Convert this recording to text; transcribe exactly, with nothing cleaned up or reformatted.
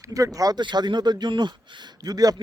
In fact ভারতের স্বাধীনতার জন্য যদি আপনি।